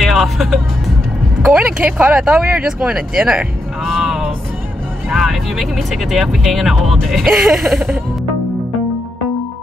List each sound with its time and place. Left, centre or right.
0.0 s music: centre
1.4 s speech: centre
1.8 s speech: centre